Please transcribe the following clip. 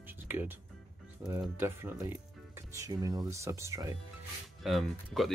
Which is good. So they're definitely consuming all the substrate. I've got